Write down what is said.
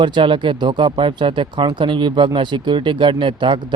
ચાલકે ધોકા પાઇપ સાથે ખાણ ખનીજ વિભાગના સિક્યુરિટી ગાર્ડને ધાક.